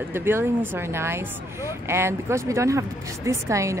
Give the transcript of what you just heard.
The buildings are nice, and because we don't have this kind